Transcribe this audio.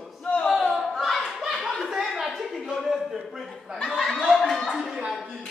No. Why come be say na chicken dey always dey pray the fly? No, no be chicken I give.